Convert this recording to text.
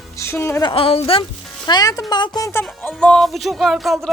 Şunları aldım. Hayatım, balkon tam. Allah, bu çok ağır, kaldır.